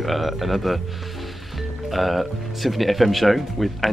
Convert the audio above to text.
Another Symphony FM show with